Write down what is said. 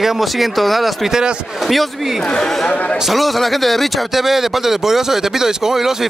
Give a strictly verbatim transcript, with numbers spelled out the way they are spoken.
Digamos, siguen todas las tuiteras. Mi Osby. Saludos a la gente de Richard T V, de parte del poderoso de Tepito Discomóvil Osby.